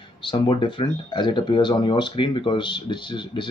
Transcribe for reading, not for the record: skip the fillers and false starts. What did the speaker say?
Somewhat different as it appears on your screen, because this is